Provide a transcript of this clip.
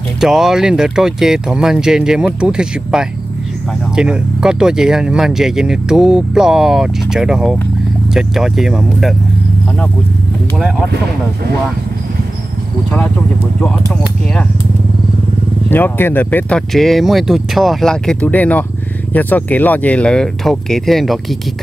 Cho lên được trôi chế thọ man chế chế mất chú thế chỉ bay chỉ nữa có tôi chỉ man chế chỉ nữa chú lo chỉ chờ đó hồ cho chỉ mà muốn đợi. Nó cũng có lấy ót trong là của cho lại trong chỉ của cho ót trong ok đó. Nhớ kia là bé tao chế mỗi tôi cho là cái tủ đen nó giờ cho cái lo gì là thâu cái thế đó kỳ kỳ.